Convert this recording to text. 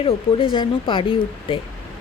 ওপরে যেন পারি উঠতে।